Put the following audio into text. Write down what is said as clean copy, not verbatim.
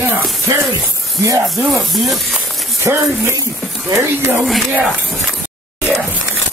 Yeah, carry. Yeah, do it, bitch. Carry me. There you go. Yeah. Yeah.